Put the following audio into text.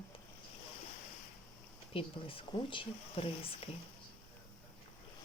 Під блискучі бризки.